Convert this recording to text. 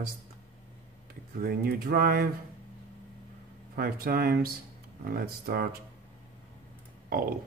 Just pick the new drive 5 times and let's start all.